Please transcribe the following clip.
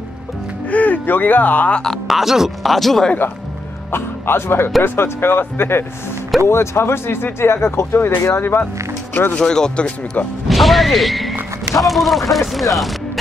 여기가 아주 아주 밝아. 아주 밝아. 그래서 제가 봤을 때 이거 오늘 잡을 수 있을지 약간 걱정이 되긴 하지만 그래도 저희가 어떻겠습니까? 잡아야지! 잡아보도록 하겠습니다.